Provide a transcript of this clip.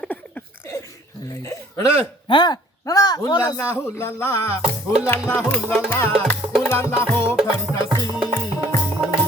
Ready? হ্যাঁ, না না। হুলালা হুলালা হুলালা হুলালা হুলালা হো ফ্যান্টাসি।